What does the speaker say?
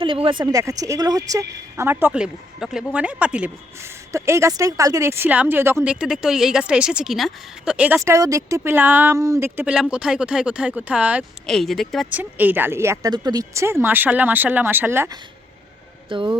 লেবু গাছ আমি দেখাচ্ছি, এগুলো হচ্ছে আমার টক লেবু, টক লেবু মানে পাতি লেবু। তো এই গাছটাই কালকে দেখছিলাম যে যখন দেখতে দেখতে এই গাছটা এসেছে কিনা, তো এই গাছটাও দেখতে পেলাম কোথায় কোথায় কোথায় কোথায়, এই যে দেখতে পাচ্ছেন এই ডালে এই একটা দুটো দিচ্ছে, মাশাল্লাহ মাশাল্লাহ মাশাল্লাহ। তো।